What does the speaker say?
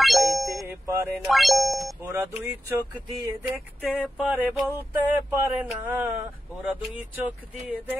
গাইতে পারে না। ওরা দুই চোখ দিয়ে দেখতে পারে, বলতে পারে না। ওরা দুই চোখ দিয়ে।